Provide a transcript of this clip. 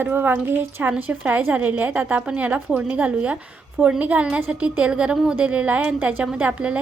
सर्व वांगे हे छान असे फ्राय झालेले आहेत. आता आपण याला फोडणी घालूया. फोडणी घालण्यासाठी तेल गरम होऊ दिलेलं आहे आणि त्याच्यामध्ये आपल्याला.